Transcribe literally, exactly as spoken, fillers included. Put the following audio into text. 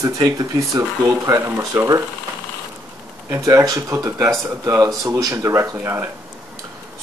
To take the piece of gold, platinum, or silver and to actually put the, des- the solution directly on it.